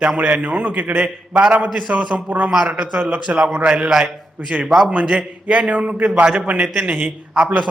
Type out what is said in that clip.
त्यामुळे या निवडणुकीकडे बारामतीसह संपूर्ण महाराष्ट्राचं लक्ष लागून राहिलेलं आहे. विशेष बाब म्हणजे या निवडणुकीत भाजप नेत्यांनीही आपलं